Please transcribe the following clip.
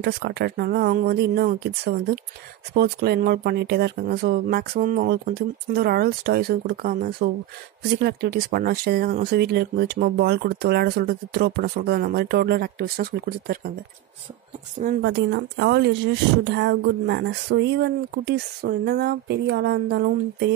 Interest காட்டுறதுனால அவங்க வந்து இன்னும் அவங்க கிட்ஸை வந்து ஸ்போர்ட்ஸ்குள்ளே இன்வால்வ் பண்ணிகிட்டே தான் இருக்காங்க. ஸோ மேக்ஸிமம் அவங்களுக்கு வந்து இந்த ஒரு அடல்ட்ஸ் டாய்ஸும் கொடுக்காம, so physical activities பண்ண வச்சுட்டே தான் இருக்காங்க. ஸோ வீட்டில் இருக்கும்போது சும்மா பால் கொடுத்து விளையாட சொல்கிறது, த்ரோ பண்ண சொல்கிறது, அந்த மாதிரி டோட்டல் ஆக்டிவிட்டிஸ்லாம் சொல்லி கொடுத்துட்டு தான் இருக்காங்க. ஸோ நெக்ஸ்ட் என்னென்னு பார்த்தீங்கன்னா, all ages should have good manners. So even குட்டீஸ், ஸோ என்ன தான் பெரிய ஆளாக இருந்தாலும் பெரிய